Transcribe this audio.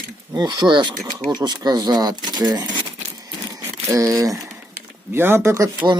Ну, що я хочу сказати? Я, наприклад,